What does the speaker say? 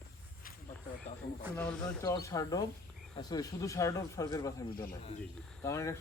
চর সারডোব, শুধু সারডোব সরকারি প্রাথমিক বিদ্যালয়। তার মানে।